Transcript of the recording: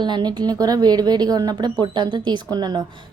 అన్నింటిని కూడా వేడివేడిగా ఉన్నప్పుడే పొట్టు అంతా తీసుకున్నాను.